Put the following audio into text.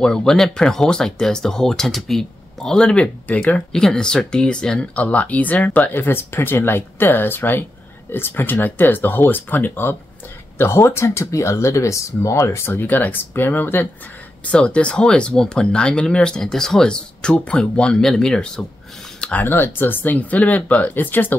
Or when it print holes like this, the hole tend to be a little bit bigger. You can insert these in a lot easier. But if it's printing like this, right? It's printing like this, the hole is pointing up. The hole tend to be a little bit smaller, so you gotta experiment with it. So this hole is 1.9 millimeters and this hole is 2.1 millimeters. So I don't know, it's a thin filament, but it's just a